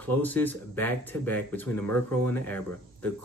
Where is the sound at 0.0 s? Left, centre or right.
Centre.